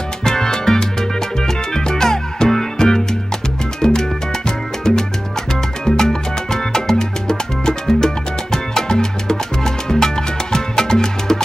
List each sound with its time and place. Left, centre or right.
0.2 s music: centre
5.5 s salsa music: centre